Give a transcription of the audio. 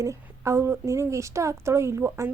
ಅವಳು ನಿನಗೆ ಇಷ್ಟ ಆಗ್ತಾಳೋ ಇಲ್ವೋ.